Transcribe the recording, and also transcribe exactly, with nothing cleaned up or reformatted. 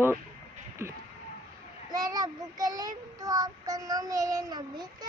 मेरे अब्बू के लिए भी दुआ करना, मेरे नबी के।